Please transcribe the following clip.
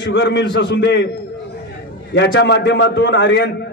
Sugar mills असू दे, याच्या माध्यमातून आर्यन.